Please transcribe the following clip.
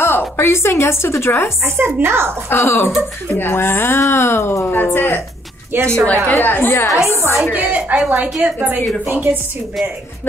Are you saying yes to the dress? I said no. Oh. Yes. Wow. That's it. Yes. Do you like it? Yes. Yes. I like it. I like it, but I think it's too big.